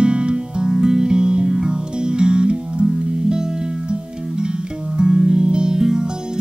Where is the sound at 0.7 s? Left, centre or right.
Right.